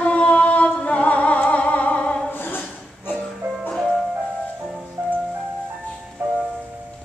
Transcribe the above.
Of love.